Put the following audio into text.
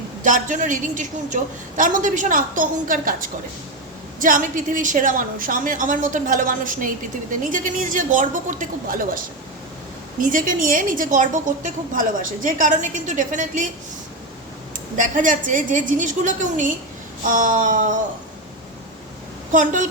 যার জন্য রিডিংটি শুনছো, তার মধ্যে ভীষণ আত্ম অহংকার কাজ করে যে আমি পৃথিবীর সেরা মানুষ, আমি আমার মতন ভালো মানুষ নেই পৃথিবীতে। নিজেকে নিয়ে যে গর্ব করতে খুব ভালোবাসে, নিজেকে নিয়ে নিজে গর্ব করতে খুব ভালোবাসে, যে কারণে কিন্তু ডেফিনেটলি দেখা যাচ্ছে যে জিনিসগুলোকে উনি কন্ট্রোল।